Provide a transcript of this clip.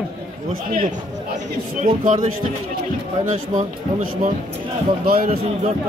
Hoş bulduk. Spor kardeşlik, kaynaşma, tanışma. Bak dairesinin dört